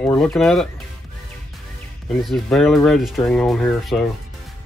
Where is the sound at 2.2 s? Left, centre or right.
Centre.